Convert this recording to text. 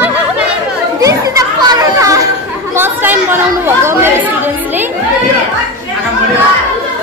This is the paratha. First time बनाउनु भएको मेरो स्टुडेन्ट्सले।